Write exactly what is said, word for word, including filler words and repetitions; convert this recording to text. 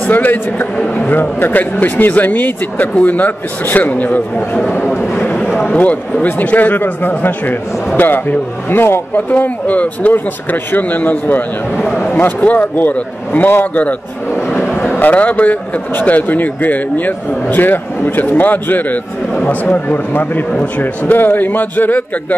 Представляете, как, Да. какая, то есть не заметить такую надпись совершенно невозможно. Вот, возникает... Что же это означает? Да, но потом э, сложно сокращенное название. Москва – город, Ма – город. Арабы, это читают у них Г, нет, Дж, получается, Маджерет. Москва, город, Мадрид, получается. Да, и Маджерет, когда